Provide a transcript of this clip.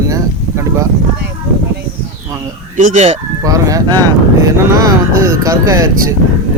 கண்டிப்பாக வாங்க. இதுக்கு பாருங்கள். இது என்னென்னா வந்து கற்காயிருச்சு.